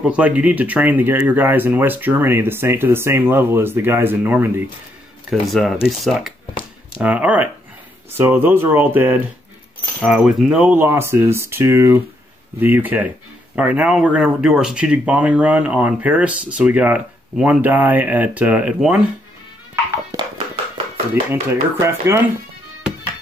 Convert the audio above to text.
Clegg, you need to train your guys in West Germany to the same level as the guys in Normandy, because they suck. All right, so those are all dead with no losses to the UK. All right, now we're going to do our strategic bombing run on Paris. So we got one die at 1 for the anti-aircraft gun.